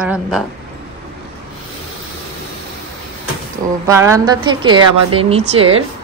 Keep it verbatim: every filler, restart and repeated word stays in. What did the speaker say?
বারান্দা, তো বারান্দা থেকে আমাদের নিচের।